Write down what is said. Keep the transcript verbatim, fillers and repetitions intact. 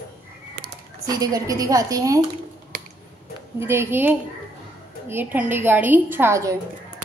सीधे करके दिखाते हैं। ये देखिए, ये ठंडी गाढ़ी छाछ है।